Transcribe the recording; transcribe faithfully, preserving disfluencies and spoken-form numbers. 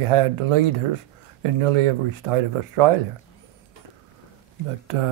Had leaders in nearly every state of Australia. But uh,